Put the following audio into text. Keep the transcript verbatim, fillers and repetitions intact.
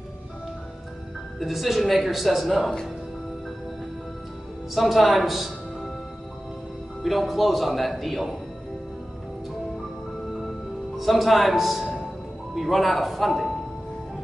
The decision maker says no. Sometimes we don't close on that deal. Sometimes we run out of funding.